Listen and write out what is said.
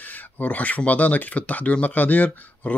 ونروحوا نشوفوا بعضنا كيف تحضير المقادير.